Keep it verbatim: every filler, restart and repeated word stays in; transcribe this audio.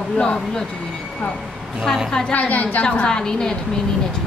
ပြီးတော့ပြီးတော့ကျွေးတယ် ဟုတ် ခါတခါကျရင်ကြောင်စာလေးနဲ့ထမင်းလေးနဲ့ကျွေး။